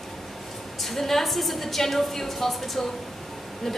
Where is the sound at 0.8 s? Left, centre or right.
Centre.